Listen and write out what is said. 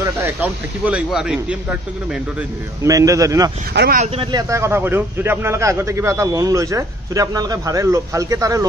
এটা একাউণ্ট থাকিব লাগিব আৰু ATM কাৰ্ডটো কিন্তু মেণ্ডেটৰী। মেণ্ডেটৰী ন। আৰু মই আল্টিমেটলি এটাই কথা কৈ দিওঁ, যদি আপোনালোকে আগতে কিবা এটা লোন লৈছে, যদি আপোনালোকে ভালকে তাৰে।